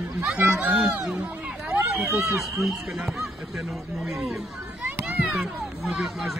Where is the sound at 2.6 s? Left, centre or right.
Centre.